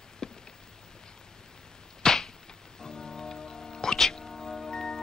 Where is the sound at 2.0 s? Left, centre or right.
Centre.